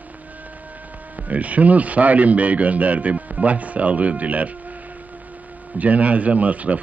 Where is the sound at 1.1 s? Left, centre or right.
Right.